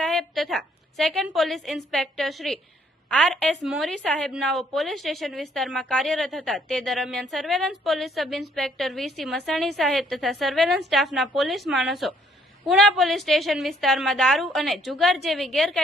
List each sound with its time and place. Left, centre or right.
0.0 s a woman's voice: centre